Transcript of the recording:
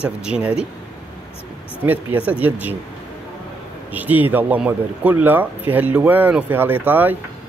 في الجين هذه 600 pièce ديال الجين جديدة، اللهم بارك، كلها فيها اللوان وفيها les tailles.